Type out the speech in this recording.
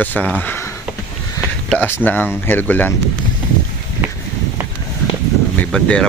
Sa taas ng Helgoland. May bandera.